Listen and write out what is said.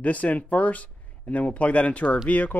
This in first, and then we'll plug that into our vehicle.